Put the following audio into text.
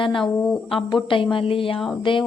ನಾವು ಹಬ್ಬದ ಟೈಮಲ್ಲಿ ಯಾವುದೇ.